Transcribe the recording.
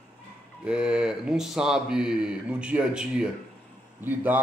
Não sabe no dia a dia lidar.